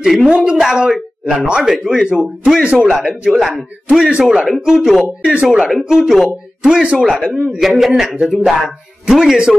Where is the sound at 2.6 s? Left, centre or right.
Right.